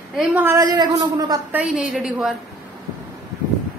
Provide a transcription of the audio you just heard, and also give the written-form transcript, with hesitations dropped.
এই মহারাজের এখনো কোনো পাত্তাই নেই রেডি হওয়ার।